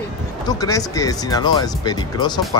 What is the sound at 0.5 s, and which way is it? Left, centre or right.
Speech, centre.